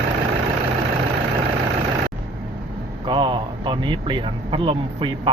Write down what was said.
ก็ตอนนี้เปลี่ยนพัดลมฟรีปั๊ม